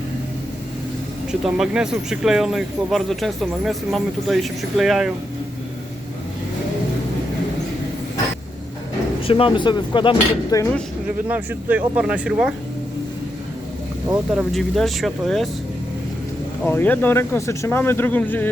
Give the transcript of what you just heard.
Czy tam magnesów przyklejonych, bo bardzo często magnesy mamy tutaj się przyklejają. Trzymamy sobie, wkładamy sobie tutaj nóż, żeby nam się tutaj oparł na śrubach. O, teraz będzie widać, światło jest. O, jedną ręką sobie trzymamy, drugą.